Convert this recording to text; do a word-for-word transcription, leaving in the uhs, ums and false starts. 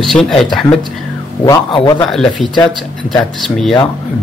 حسين آيت أحمد، ووضع لافتات نتاع التسمية.